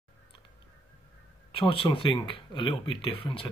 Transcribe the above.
Tried something a little bit different.